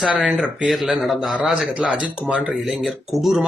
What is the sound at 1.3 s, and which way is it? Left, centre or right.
Speech, centre.